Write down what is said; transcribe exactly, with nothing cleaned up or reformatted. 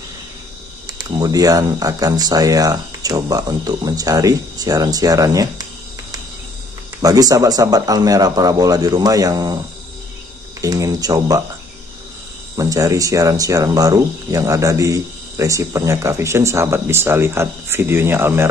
Kemudian akan saya coba untuk mencari siaran-siarannya. Bagi sahabat-sahabat Almera Parabola di rumah yang ingin coba mencari siaran-siaran baru yang ada di receivernya K-Vision, sahabat bisa lihat videonya Almera.